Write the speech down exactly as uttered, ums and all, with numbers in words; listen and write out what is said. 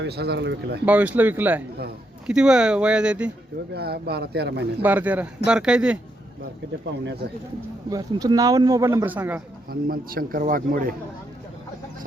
वीस हजाराला विकलाय. बावीसला विकलाय. हा. किती वय वयाचं आहे ते? तो बी आहे बारा तेरा महिन्याचा. बारा तेरा. बारकाय ते? बारकं ते पाहुण्याचा आहे. बरं, तुमचं नाव आणि मोबाईल नंबर सांगा. हनुमंत शंकर वाघमोडे.